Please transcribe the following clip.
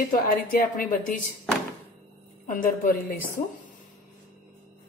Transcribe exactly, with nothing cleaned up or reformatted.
તો આ રીતે આપણે બધી જ અંદર ભરી લઈશું.